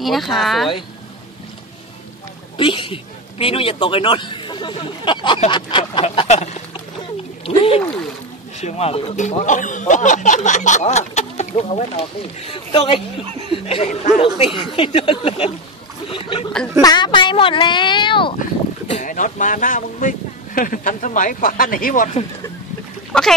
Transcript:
นี่นะคะ สวย พี่ดูอย่าตกไอ้นนท์ เชื่องมากเลย ลูกเอาแว่นออกดิ ตกไอ้ ตกไอ้นนท์เลย ปลาไปหมดแล้ว แหมน็อตมาหน้ามึงไม่ทันสมัยฟ้าหนีหมด โอเค